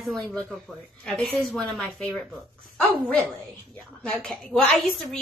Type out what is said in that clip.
Book report. Okay. This is one of my favorite books. Oh, really? Yeah. Okay. Well, I used to read.